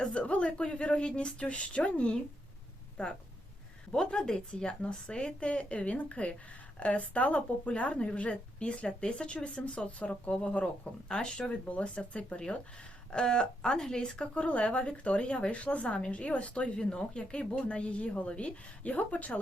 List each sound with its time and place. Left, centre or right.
0.1 s a sound: left
0.4 s a woman's voice: left
3.9 s a woman's voice: centre; by 10.7 s left
11.1 s a woman's voice: centre
11.7 s speech: left
13.1 s speech: centre
14.4 s a woman's voice: left